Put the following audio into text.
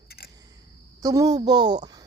Tumubo.